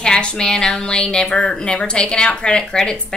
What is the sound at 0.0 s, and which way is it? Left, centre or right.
A woman's voice, left.